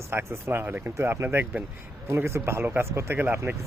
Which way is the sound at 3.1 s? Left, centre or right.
Right.